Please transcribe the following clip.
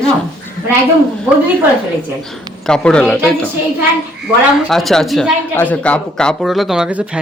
মানে একদম বদলি করে ফেলেছে আর কি। এটা যে কাপড়ওয়ালা, তাই তো? সেই ফ্যান বলা মুশকিল। আচ্ছা আচ্ছা আচ্ছা, ডিজাইনটা রেখেছে। কাপড়ওয়ালা তোমার কাছে ফ্যান।